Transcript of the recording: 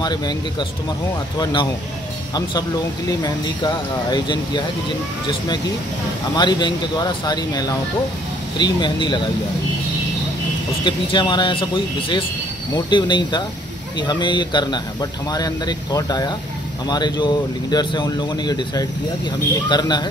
हमारे बैंक के कस्टमर हों अथवा न हो, हम सब लोगों के लिए मेहंदी का आयोजन किया है कि जिसमें कि हमारी बैंक के द्वारा सारी महिलाओं को फ्री मेहंदी लगाई जा रही है। उसके पीछे हमारा ऐसा कोई विशेष मोटिव नहीं था कि हमें ये करना है, बट हमारे अंदर एक थॉट आया, हमारे जो लीडर्स हैं उन लोगों ने ये डिसाइड किया कि हमें ये करना है।